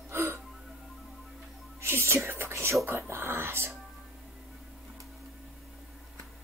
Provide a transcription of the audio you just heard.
She took a fucking shortcut in the ass.